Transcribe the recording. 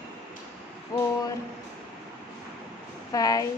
4, 5.